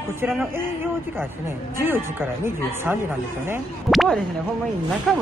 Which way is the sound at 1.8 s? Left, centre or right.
Centre.